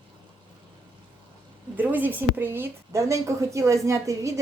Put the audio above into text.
Друзі, всім привіт! Давненько хотіла зняти відео.